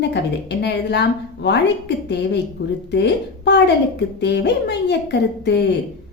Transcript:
கவிதை என்ன எழுதலாம்? வாழைக்கு தேவை குருத்து, பாடலுக்கு தேவை மைய கருத்து.